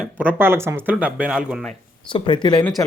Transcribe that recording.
పురపాలక సంస్థలు 74 ఉన్నాయి. సో ప్రతి లైను చాలా.